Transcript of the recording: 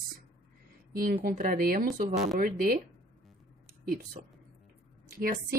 E encontraremos o valor de y. E assim,